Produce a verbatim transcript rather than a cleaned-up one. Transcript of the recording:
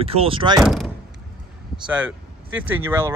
We call Australia. So fifteen Yaralla.